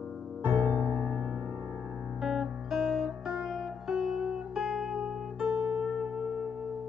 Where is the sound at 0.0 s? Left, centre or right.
Centre.